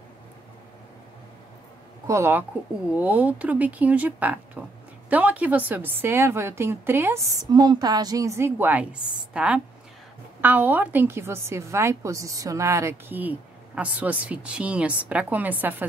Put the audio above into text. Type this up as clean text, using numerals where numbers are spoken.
Coloco o outro biquinho de pato, ó. Então, aqui você observa, eu tenho três montagens iguais, tá? A ordem que você vai posicionar aqui as suas fitinhas para começar a fazer.